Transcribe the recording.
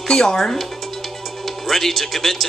The arm. Ready to commit to